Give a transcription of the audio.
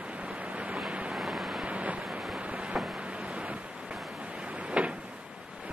(no speech)